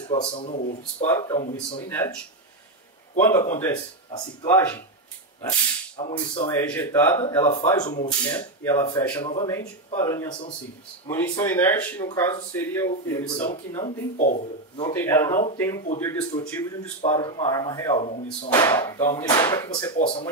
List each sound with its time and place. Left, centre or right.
0.1 s speech: centre
3.2 s speech: centre
5.4 s a sound: centre
6.5 s speech: centre
14.1 s speech: left
14.9 s speech: centre
17.0 s speech: centre